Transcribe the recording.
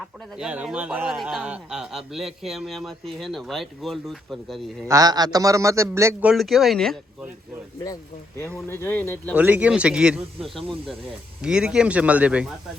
યાર, અમારે આ બ્લેક છે, અમે આમાંથી હે ને વ્હાઈટ ગોલ્ડ ઉત્પન્ન કરી છે. આ તમારા માટે બ્લેક ગોલ્ડ કહેવાય ને? બ્લેક ગોલ્ડ કહેવાય. Black gold. ભેહુંને જોઈને એટલે ઓલી કેમ છે ગીર? દૂધનું સમુદ્ર છે. ગીર કેમ છે માલદેવભાઈ? માતા.